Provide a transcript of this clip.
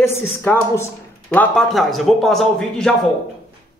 Esses cabos lá para trás. Eu vou pausar o vídeo e já volto.